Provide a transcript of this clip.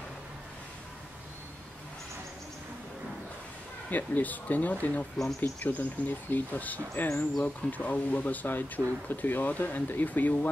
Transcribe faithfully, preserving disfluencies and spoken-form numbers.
Yeah, this is Daniel, Daniel from P Jordan twenty-three dot C N. Welcome to our website to put your order, and if you want.